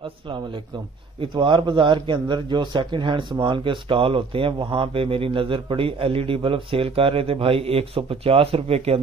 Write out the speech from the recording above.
अस्सलाम वालेकुम। इतवार बाज़ार के अंदर जो सेकंड हैंड सामान के स्टॉल होते हैं, वहाँ पे मेरी नज़र पड़ी। LED bulb cell कर रहे थे भाई 150 रुपये के।